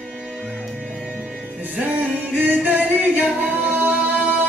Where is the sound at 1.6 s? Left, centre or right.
Right.